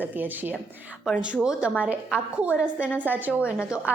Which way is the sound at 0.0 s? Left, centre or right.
Right.